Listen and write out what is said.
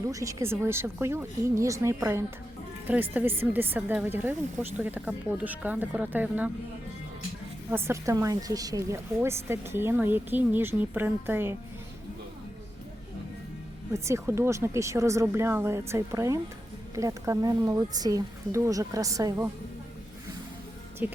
Подушечки з вишивкою і ніжний принт. 389 гривень коштує така подушка декоративна. В асортименті ще є ось такі, ну які ніжні принти. Оці художники, що розробляли цей принт для тканин, молодці, дуже красиво.